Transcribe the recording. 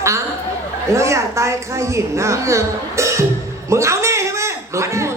อ่ะ แล้วอยากตายคาหินนะมึงเอาแน่ใช่ไหม หลวงพ่อ